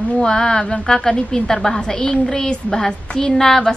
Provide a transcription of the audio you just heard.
Semua bilang, "Kaka ni pintar bahasa Inggris, bahasa Cina, bahasa